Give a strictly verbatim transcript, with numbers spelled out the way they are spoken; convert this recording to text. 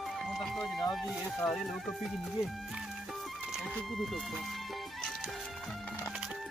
हुन तको जनाब जी ये सारे लोग कप्पी की नीचे। हुन तू कुत्थों टप्पा।